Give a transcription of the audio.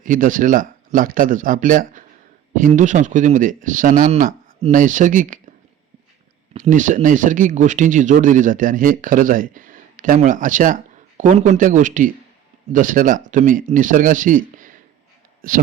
ही दसऱ्याला लागतातच. आपल्या हिंदू संस्कृतीमध्ये सणांना नैसर्गिक गोष्टींची जोड दिली जाते आणि हे खरंच आहे. त्यामुळं अशा कोणकोणत्या गोष्टी दसऱ्याला तुम्ही निसर्गाशी.